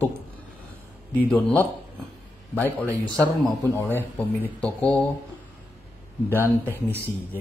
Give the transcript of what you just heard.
Untuk di-download baik oleh user maupun oleh pemilik toko dan teknisi.